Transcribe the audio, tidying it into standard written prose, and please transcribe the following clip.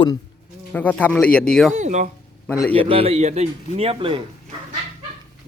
มันก็ทำละเอียดดีเนาะ เนาะ มันละเอียด เก็บรายละเอียดได้เนียบเลย